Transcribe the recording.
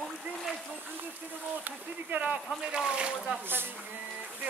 船内共通ですけども、手すりからカメラを出したり、腕